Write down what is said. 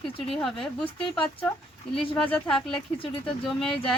খিচুড়ি হবে। বুঝতেই পারছো, ইলিশ ভাজা থাকলে খিচুড়ি তো জমেই যায়।